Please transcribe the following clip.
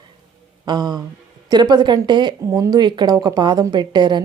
తిరుపతి కంటే ముందు ఇక్కడ ఒక పాదం పెట్టారని.